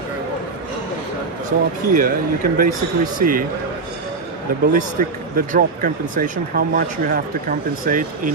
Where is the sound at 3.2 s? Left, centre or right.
Right.